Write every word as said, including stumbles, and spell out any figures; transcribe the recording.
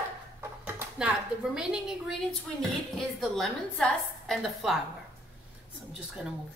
Now, the remaining ingredients we need is the lemon zest and the flour. So I'm just gonna move